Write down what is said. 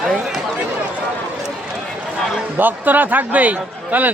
ভক্তরা থাকবেই। চলেন।